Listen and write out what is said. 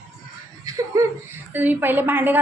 तर मी पहिले भांडे.